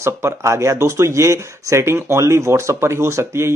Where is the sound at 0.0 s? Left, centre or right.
Right.